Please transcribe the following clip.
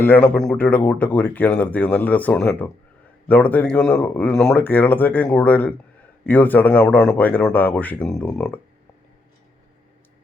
കല്യാണ പെൺകുട്ടിയുടെ കൂട്ടൊക്കെ ഒരുക്കിയാണ് നിർത്തിയത്. നല്ല രസമാണ് കേട്ടോ. ഇതവിടുത്തെ എനിക്ക് തോന്നുന്നു നമ്മുടെ കേരളത്തിലേക്കാളും കൂടുതൽ ഈ ഒരു ചടങ്ങ് അവിടെയാണ് ഭയങ്കരമായിട്ട് ആഘോഷിക്കുന്നത് തോന്നുന്നു അവിടെ.